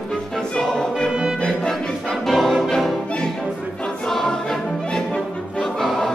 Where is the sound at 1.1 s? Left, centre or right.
Centre.